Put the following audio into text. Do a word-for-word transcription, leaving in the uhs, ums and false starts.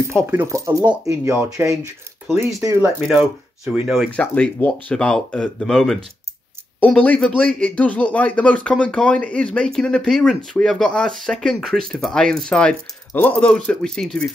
Popping up a lot in your change, please do let me know so we know exactly what's about at the moment. Unbelievably, it does look like the most common coin is making an appearance. We have got our second Christopher Ironside. A lot of those that we seem to be